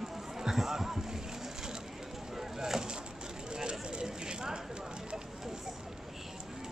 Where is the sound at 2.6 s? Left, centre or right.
Centre.